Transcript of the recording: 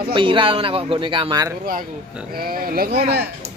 Viral nek kok nggone kamar. Turu aku. Lah ngono nek.